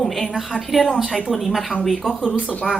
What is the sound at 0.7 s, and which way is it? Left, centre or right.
Speech, centre.